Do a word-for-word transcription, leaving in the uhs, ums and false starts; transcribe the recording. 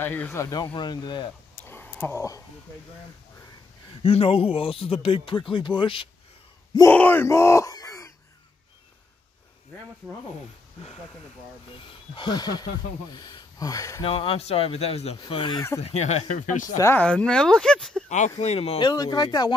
Right here, so don't run into that. Oh. You okay, Graham? You know who else is a big prickly bush? My mom! Graham, what's wrong? He's stuck in the briar bush. No, I'm sorry, but that was the funniest thing I ever I'm saw. sad, man. Look at I'll clean them off. It looked like that one.